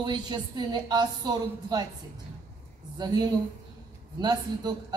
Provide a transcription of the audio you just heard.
Частини А-4020 загинув внаслідок.